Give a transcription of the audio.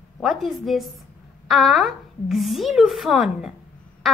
What is this? Un xylophone.